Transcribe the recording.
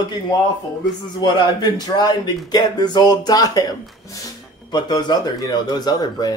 Looking waffle. This is what I've been trying to get this whole time. But those other, you know, those other brands.